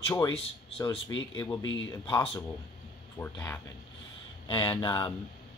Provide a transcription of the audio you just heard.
Choice, so to speak, it will be impossible for it to happen. And